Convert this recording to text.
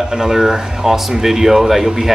Another awesome video that you'll be